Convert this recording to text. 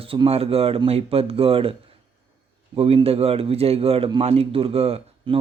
Sumargad, महिपतगड, गोविंदगड, Vijaygad, माणिकदुर्ग.